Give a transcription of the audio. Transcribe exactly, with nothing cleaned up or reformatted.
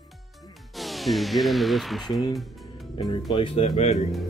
To get into this machine and replace that battery.